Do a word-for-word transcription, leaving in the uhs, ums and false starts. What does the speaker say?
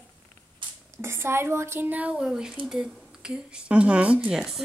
The sidewalk, you know, where we feed the goose. Mm-hmm, yes.